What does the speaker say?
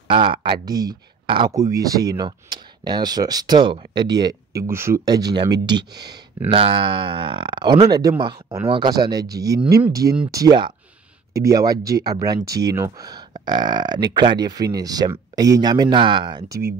A ade yi a akɔwie sei no, nanso still ɛdeɛ ɛgu so agye Nyame di, na ɔno na ɛde ma, ɔno ankasa na agye. Yɛnnim deɛ nti a ebi a wagye aberanteɛ no ne kra deɛ firi ne nsam. Ɛyɛ Nyame naa nti.